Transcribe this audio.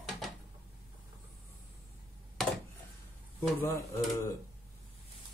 Burada.